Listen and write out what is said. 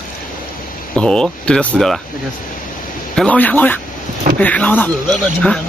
哦，这就死掉了。这就是。哎，捞呀捞呀！哎呀，捞到！啊！